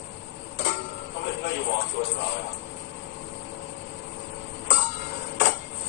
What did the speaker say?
咁你點解要話叫我食辣啊？